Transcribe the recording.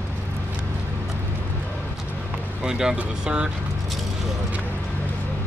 Going down to the third.